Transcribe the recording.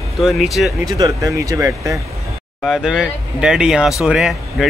तो नीचे उतरते हैं, नीचे बैठते हैं। By the way daddy यहाँ सो रहे हैं।